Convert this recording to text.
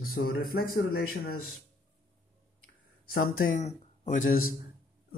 So reflexive relation is something which is